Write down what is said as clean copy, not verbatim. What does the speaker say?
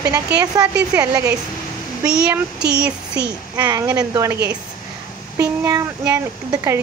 പിന്നെ KSRTC അല്ല guys, BMTC അങ്ങനെ എന്തോ ആണ് ഗൈസ്. പിന്നെ ഞാൻ ഇത്.